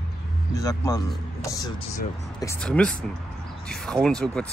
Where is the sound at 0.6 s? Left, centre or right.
Centre.